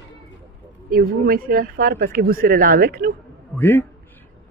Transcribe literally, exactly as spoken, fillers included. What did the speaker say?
Et vous, monsieur Lafargue, parce que vous serez là avec nous. Oui.